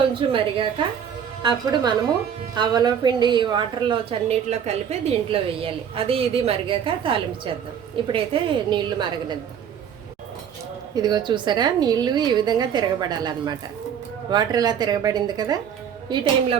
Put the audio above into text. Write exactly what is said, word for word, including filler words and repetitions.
కొంచెం మరిగాక అప్పుడు మనము ఆ ఉలవపిండి వాటర్లో చన్నీటిలో కలిపి దీంట్లో వేయాలి. అది ఇది మరిగాక తాలింపు చేద్దాం. ఇప్పుడైతే నీళ్లు మరగనిద్దాం. ఇదిగో చూసారా, నీళ్ళు ఈ విధంగా తిరగబడాలన్నమాట. వాటర్ ఇలా తిరగబడింది కదా, ఈ టైంలో.